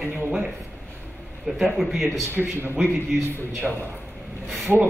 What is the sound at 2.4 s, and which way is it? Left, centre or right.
Speech, right.